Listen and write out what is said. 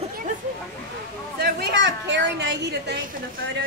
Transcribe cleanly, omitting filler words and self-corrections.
So we have Carrie Nagy to thank for the photo.